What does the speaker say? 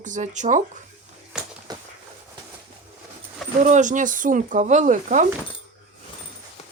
Рюкзачок. Дорожня сумка велика.